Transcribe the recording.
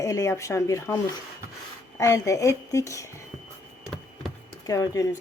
Ele yapışan bir hamur elde ettik. Gördüğünüz